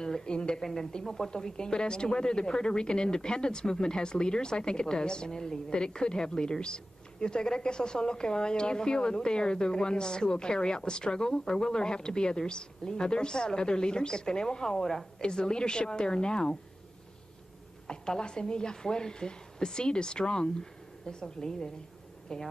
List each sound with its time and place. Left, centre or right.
0.0 s a woman's voice: centre
1.3 s speech: centre
17.8 s speech: left